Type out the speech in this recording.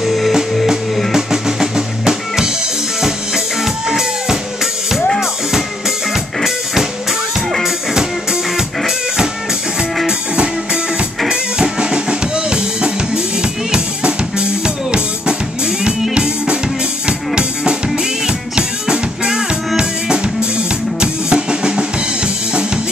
That is for me, more for me, and for me to try to be.